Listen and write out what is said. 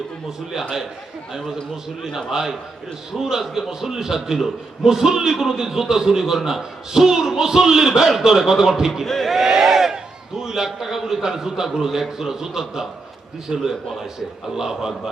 মুসল্লি হয়। আমি বলছি মুসল্লি না ভাই, এটা সুর আজকে মুসল্লি সাজছিল। মুসল্লি কোনোদিন জুতা চুরি করে না, সুর মুসল্লির বেশ ধরে। কতক্ষণ ঠিক কিনা? 2 লাখ টাকা বলে তার জুতাগুলো, এক জোড়া জুতার দাম দিছে, লয়ে পলাইছে। আল্লাহু আকবার।